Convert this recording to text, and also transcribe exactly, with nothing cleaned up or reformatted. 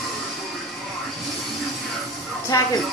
Attack him.